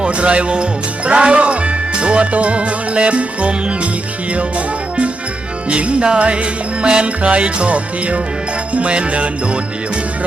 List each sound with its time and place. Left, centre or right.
0.0 s speech: right
5.6 s speech: right